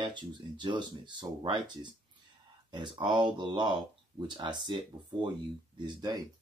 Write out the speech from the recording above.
Statutes and judgments so righteous as all the law which I set before you this day.